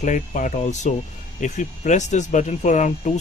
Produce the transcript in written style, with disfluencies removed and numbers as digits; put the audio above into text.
Backlight part also. If you press this button for around 2